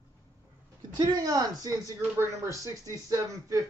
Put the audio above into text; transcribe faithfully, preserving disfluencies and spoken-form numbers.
Continuing on, C N C Group Break number sixty-seven fifty.